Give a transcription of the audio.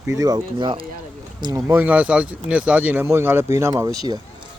ပြီးသေးပါဘူးခင်ဗျ။မုန့်ဟင်းခါးစားနဲ့စားခြင်းလည်းမုန့်ဟင်းခါးလည်းဘေးနားမှာပဲရှိတယ်။